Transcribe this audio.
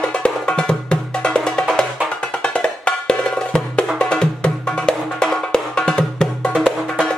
(no speech)